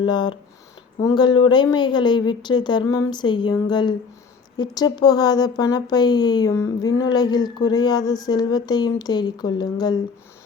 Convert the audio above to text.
உங்கள் உடைமைகளை விற்று தர்மம் செய்யுங்கள். இற்றுப்போகாத பணப்பையையும் விண்ணுலகில் குறையாத செல்வத்தையும் தேடிக்கொள்ளுங்கள்.